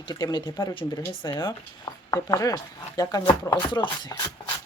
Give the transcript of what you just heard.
있기 때문에 대파를 준비를 했어요. 대파를 약간 옆으로 어슬어 주세요.